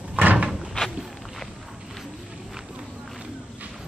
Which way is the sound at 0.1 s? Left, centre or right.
Right.